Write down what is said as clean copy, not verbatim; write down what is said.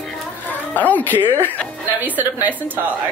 I don't care. Now you sit up nice and tall.